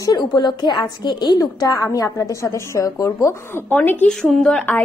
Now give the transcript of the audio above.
উপলক্ষে আজকে এই লুকটা আমি আপনাদের সাথে শেয়ার করব। অনেকই সুন্দর।